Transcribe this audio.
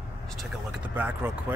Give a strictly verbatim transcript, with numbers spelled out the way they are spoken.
Let's take a look at the back real quick.